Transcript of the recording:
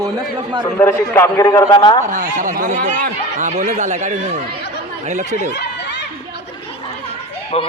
सुंदर अशी कामगिरी करताना. हा, शाबास, बोनस, बोनस. हा, बोनस झालाय, काढून आणि लक्ष ठेव. बघूया.